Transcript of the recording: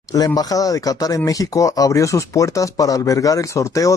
La Embajada de Qatar en México abrió sus puertas para albergar el sorteo.